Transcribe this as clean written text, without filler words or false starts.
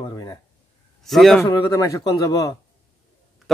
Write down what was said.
পারবি না। লজ্জা শরমের কথা মানুষ কোন যাব?